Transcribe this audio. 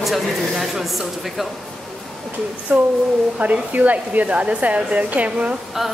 Tell you to be natural is so difficult. Okay, so how did it feel like to be on the other side of the camera?